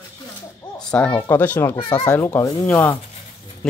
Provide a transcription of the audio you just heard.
Xaiv hauv ko tab sis mas kuv xav xaiv lub kom ib nyuag.